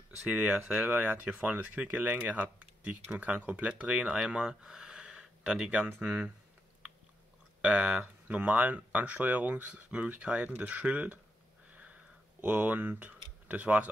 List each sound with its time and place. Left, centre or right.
0.3 s speech: centre
5.9 s speech: centre
7.6 s speech: centre
8.0 s speech: right
11.7 s a sound: right
13.5 s speech: centre